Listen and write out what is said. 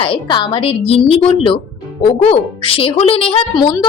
কামারের গিন্নি বলল, ওগো, সে হলে নেহাত মন্দ।